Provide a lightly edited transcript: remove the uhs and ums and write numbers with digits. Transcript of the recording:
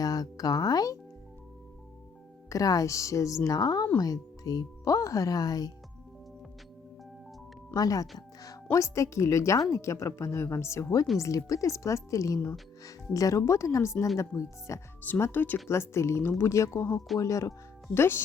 Лякай, краще з нами ти пограй. Малята, ось такий льодяник я пропоную вам сьогодні зліпити з пластиліну. Для роботи нам знадобиться шматочок пластиліну будь-якого кольору,